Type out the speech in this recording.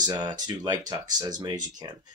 To do leg tucks as many as you can.